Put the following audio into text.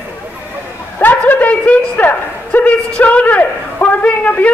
That's what they teach them, to these children who are being abused.